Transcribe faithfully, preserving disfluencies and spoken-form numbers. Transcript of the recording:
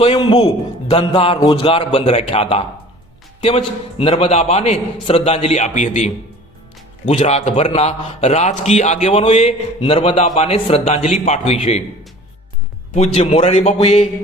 સ્વયંભૂ ધંધા રોજગાર બંધ રાખ્યા હતા, તેમજ નર્મદાબાને શ્રદ્ધાંજલિ આપી હતી. ગુજરાતભરના રાજકીય આગેવાનોએ નર્મદાબાને શ્રદ્ધાંજલિ પાઠવી છે. પૂજ્ય મોરારી બાપુએ.